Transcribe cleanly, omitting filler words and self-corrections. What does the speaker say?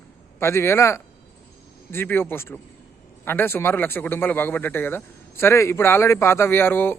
10,000 GPO పోస్టులు అంటే సుమారు 1,00,000 కుటుంబాలు బాగుపడ్డట్టే కదా. సరే, ఇప్పుడు ఆల్రెడీ పాత విఆర్ఓ